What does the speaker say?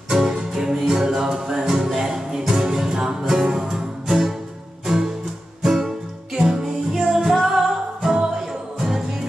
Give me your love and let me be your number one. Give me your love, oh, you let me.